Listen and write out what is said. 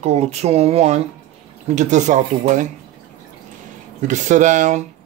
Go to 2-in-1. Let me get this out the way. You can sit down.